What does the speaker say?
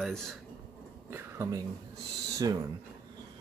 Coming soon.